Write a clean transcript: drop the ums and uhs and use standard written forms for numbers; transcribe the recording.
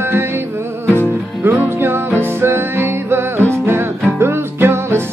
Save us? Who's gonna save us now? Who's gonna